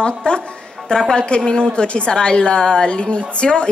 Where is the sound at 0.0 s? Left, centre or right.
Left.